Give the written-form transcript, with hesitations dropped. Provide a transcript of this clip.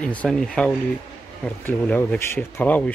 الإنسان يحاول يرد الولها وداك الشيء، يقرا.